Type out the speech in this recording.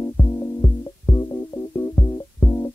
(no speech)